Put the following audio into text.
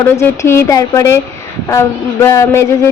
জেঠি, তারপরে মেজো।